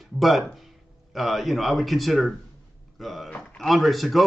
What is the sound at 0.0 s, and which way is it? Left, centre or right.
Speech, centre.